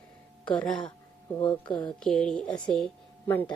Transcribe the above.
कऱ्हा व केळी असे म्हणतात.